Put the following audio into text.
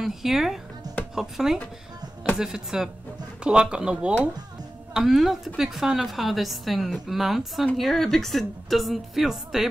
Here, hopefully, as if it's a clock on the wall. I'm not a big fan of how this thing mounts on here because it doesn't feel stable.